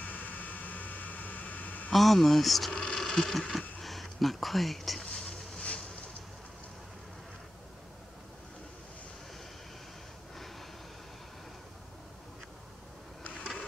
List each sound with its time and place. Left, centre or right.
0.0 s vehicle: left
1.9 s speech: centre
3.8 s a sound: centre
5.6 s boat: centre